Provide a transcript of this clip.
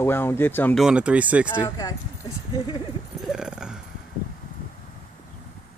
Well, I don't get you. I'm doing the 360. Okay. Yeah.